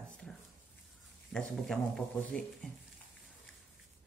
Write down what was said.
Adesso buttiamo un po' così.